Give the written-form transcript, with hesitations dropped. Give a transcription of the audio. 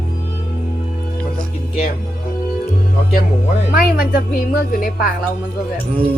มันต้องกินแก้มนะ เราแก้มหมูก็ได้ ไม่มันจะมีเมือกอยู่ในปากเรา มันจะแบบ